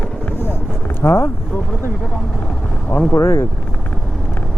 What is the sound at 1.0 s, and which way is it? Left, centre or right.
Speech, left.